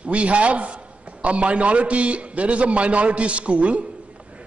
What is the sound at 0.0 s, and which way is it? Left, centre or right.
A man's voice, right.